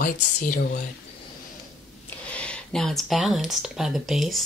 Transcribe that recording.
White cedarwood. Now it's balanced by the base.